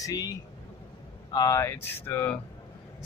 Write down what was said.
See, it's the